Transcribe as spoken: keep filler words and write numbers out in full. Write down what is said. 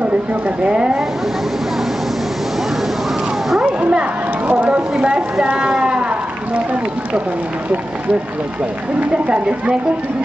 うでしょうかね。はい、今落としました。今多分藤田さんのですね。藤田さんですね。これ。